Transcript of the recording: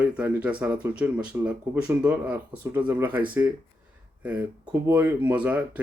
তাই এটা সারা তুলছেন, মাশাআল্লাহ খুবই সুন্দর। আর কচুটা যে আমরা খাইছি খুবই মজা।